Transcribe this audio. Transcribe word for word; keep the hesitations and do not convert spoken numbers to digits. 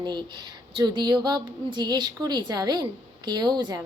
নেই। যদিও বা জিজ্ঞেস করি যাবেন, কেউ যাবে।